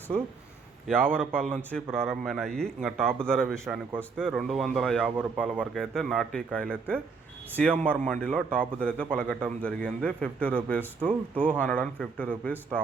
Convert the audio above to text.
50 రూపాయల నుంచి ప్రారంభమైనాయి. ఇంకా టాప్ ధర విషయానికి వస్తే 250 రూపాయల వరకు అయితే నాటి కాయలు అయితే సిఎంఆర్ మండిలో టాప్ ధర అయితే పలకటం జరిగింది. ₹50 to ₹250 top.